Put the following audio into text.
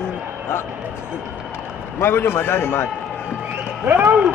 Mago jo Mathare magi.